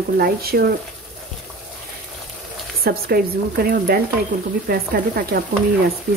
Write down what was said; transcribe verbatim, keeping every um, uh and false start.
को like, share, subscribe ज़रूर करें और बेल के आइकन को भी प्रेस कर दें ताकि आपको मेरी रेसिपीज।